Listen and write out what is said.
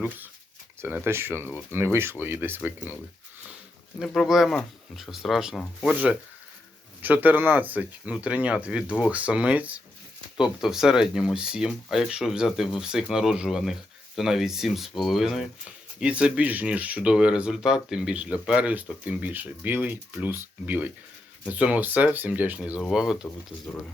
Це не те, що, ну, не вийшло і десь викинули. Не проблема, нічого страшного. Отже, 14 нутринят від двох самиць, тобто в середньому 7, а якщо взяти всіх народжуваних, то навіть 7,5. І це більш ніж чудовий результат, тим більш для первісток, тим більше білий плюс білий. На цьому все. Всім вдячний за увагу та будьте здорові.